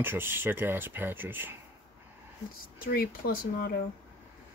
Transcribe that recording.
Bunch of sick ass patches. It's 3 plus an auto.